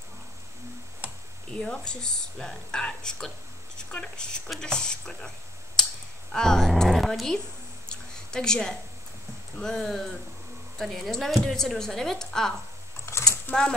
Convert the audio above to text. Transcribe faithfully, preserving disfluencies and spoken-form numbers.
Jo, přesně. A škoda, škoda, škoda, škoda. Ale to nevadí. Takže tady je neznámý devět set devadesát devět a máme.